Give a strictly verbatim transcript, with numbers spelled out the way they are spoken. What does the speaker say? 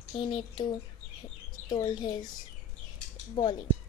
He need to told his bowling.